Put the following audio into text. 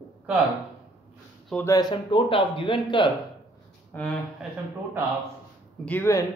curve. So the asymptote of given curve, asymptote of given